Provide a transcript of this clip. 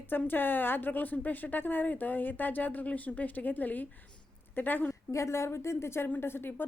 चमचा अद्रक लसूण पेस्ट टाकणार आहे. तर हे ताजे अद्रक लसूण पेस्ट घेतलेली, ते टाकून घेतल्यावर मी 3 ते 4 मिनिटासाठी.